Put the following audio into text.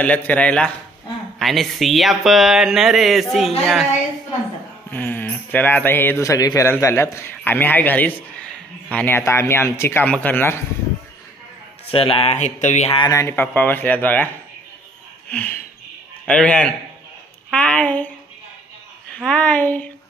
चालल्यात फिरायला आणि सिया पण रे सिया. तर आता हे तू सगळी फिरायला चालल्यात, आम्ही आहे घरीच आणि आता आम्ही आमची कामं करणार. चला, इथं विहान आणि पप्पा बसल्यात बघा. अरे विहान, हाय हाय.